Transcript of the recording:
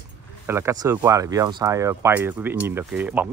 Đây là cắt sơ qua để video sai quay quý vị nhìn được cái bóng.